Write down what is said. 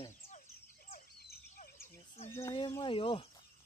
Essa já é maior.